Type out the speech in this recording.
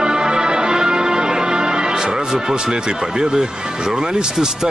Сразу после этой победы журналисты стали